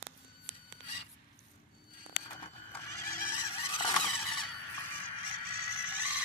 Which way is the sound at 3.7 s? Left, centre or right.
Centre.